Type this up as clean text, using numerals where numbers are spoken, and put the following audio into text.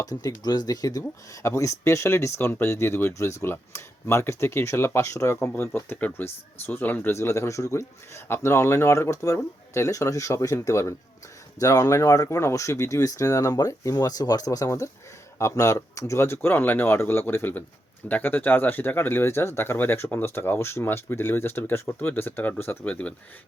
Authentic dress দেখিয়ে দিব এবং স্পেশালি ডিসকাউন্ট প্রাইসে দিয়ে দেবো এই ড্রেসগুলো। মার্কেট থেকে ইনশাল্লাহ 500 টাকা কম পাবেন প্রত্যেকটা ড্রেস। সো চলেন ড্রেসগুলো দেখানো শুরু করি। আপনারা অনলাইনে অর্ডার করতে পারবেন, চাইলে সরাসরি শপে এসে নিতে পারবেন। যারা অনলাইনে অর্ডার করবেন অবশ্যই ভিডিও স্ক্রিনে দেওয়া নাম্বারে ইমো আছে, হোয়াটসঅ্যাপ আছে আমাদের, আপনার যোগাযোগ করে অনলাইনে অর্ডারগুলো করে ফেলবেন। ঢাকাতে চার্জ 80 টাকা ডেলিভারি চার্জ, ঢাকার বাইরে 150 টাকা। অবশ্যই must be delivery চার্জটা বিকাশ করতে হবে, ড্রেসের টাকা ড্রেস হাতে পেয়ে দেবেন।